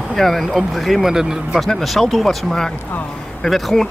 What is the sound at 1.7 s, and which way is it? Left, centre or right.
Speech, centre.